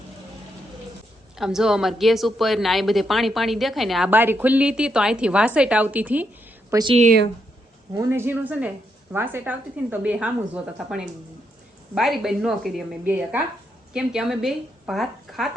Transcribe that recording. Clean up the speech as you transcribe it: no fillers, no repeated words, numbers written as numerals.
આમ જો, અમાર ગેસ ઉપર ને આ બધે પાણી પાણી દેખાય ને, આ બારી ખુલ્લી હતી તો અહીંથી વાસેટ આવતી હતી. પછી હું ને જીનું છે ને, વાસેટ આવતી હતી ને તો બે હામું જોતા હતા, પણ એ બારી બંધ ન કરી અમે બે કા, કેમ કે અમે બે ભાત ખાતા.